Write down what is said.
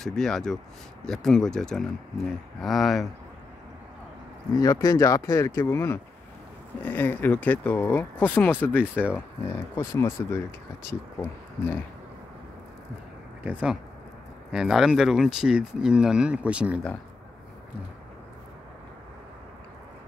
모습이 아주 예쁜 거죠, 저는. 네. 아유. 옆에 이제 앞에 이렇게 보면은 이렇게 또 코스모스도 있어요. 예, 코스모스도 이렇게 같이 있고. 네. 그래서 나름대로 운치 있는 곳입니다.